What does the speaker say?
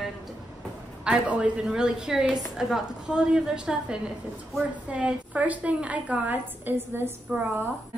And I've always been really curious about the quality of their stuff and if it's worth it. First thing I got is this bra.